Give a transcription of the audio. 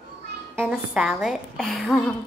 And a salad.